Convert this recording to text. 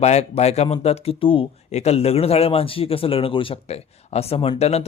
बायका म्हणतात की तू एका लग्न झालेल्या माणसाशी कसं लग्न करू शकते, असं म्हटल्यानंतर.